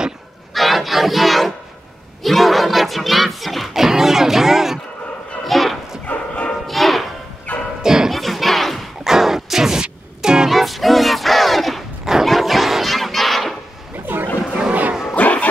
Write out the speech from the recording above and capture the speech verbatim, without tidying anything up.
Oh, yeah? You know how much it means to me. It really do. Yeah. Yeah. Dude. This is bad. Oh, Jesus. Dude, screw this up. Oh, my God.